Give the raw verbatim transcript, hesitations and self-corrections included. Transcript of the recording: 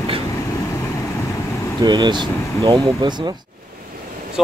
Doing his normal business. So.